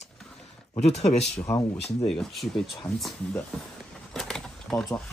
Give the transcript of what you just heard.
我就特别喜欢五星这个具备传承的包装。